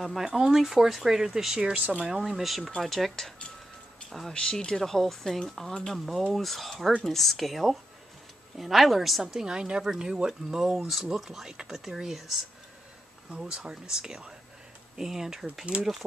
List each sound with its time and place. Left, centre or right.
0.0 s speech: centre
1.7 s speech: right
2.2 s speech: centre
4.3 s speech: centre
4.8 s speech: centre
9.2 s speech: centre
10.8 s speech: centre
13.3 s speech: centre
15.7 s speech: right